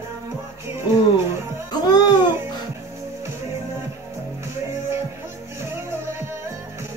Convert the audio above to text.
Ooh. Ooh.